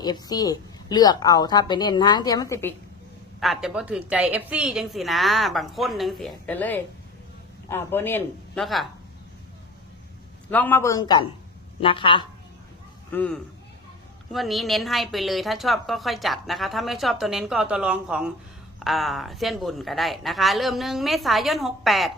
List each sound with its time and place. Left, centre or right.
0.0 s speech: centre
3.4 s a woman's voice: centre
10.5 s speech: centre
13.1 s a woman's voice: centre